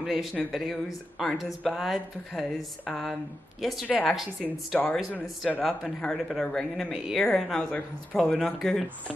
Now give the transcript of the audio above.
Combination of videos aren't as bad because yesterday I actually seen stars when I stood up and heard a bit of ringing in my ear, and I was like, it's probably not good.